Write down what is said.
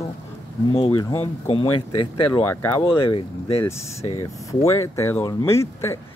Mobile home como este. Este lo acabo de vender. Se fue, te dormiste.